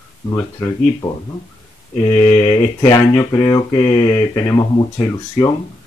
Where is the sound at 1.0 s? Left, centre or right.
Centre.